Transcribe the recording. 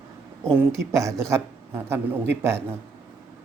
องค์ที่8นะครับท่านเป็นองค์ที่8นะ